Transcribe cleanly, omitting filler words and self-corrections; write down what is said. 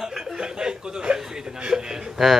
言いたいことが多すぎてなんかね。う